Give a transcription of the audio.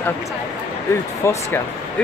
Att utforska.